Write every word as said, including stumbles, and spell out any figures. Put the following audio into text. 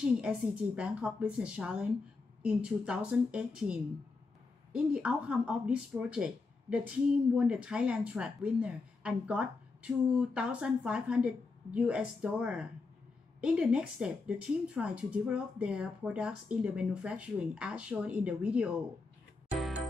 S C G Bangkok Business Challenge in two thousand eighteen. In the outcome of this project, the team won the Thailand track winner and got two thousand five hundred U S dollar. In the next step, the team tried to develop their products in the manufacturing as shown in the video.